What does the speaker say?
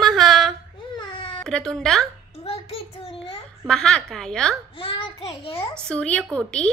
Vakratunda Mahakaya Suryakoti.